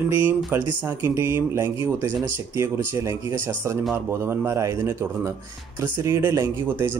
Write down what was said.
ന്റെയും കൾദിസാക്കിന്റെയും ലൈംഗിക ഉത്തേജന ശക്തിയെക്കുറിച്ച് ലൈംഗിക ശാസ്ത്രജ്ഞന്മാർ ബോധവാന്മാരായതിനെ തുടർന്ന് ക്രിസരിയുടെ ലൈംഗിക ഉത്തേജന.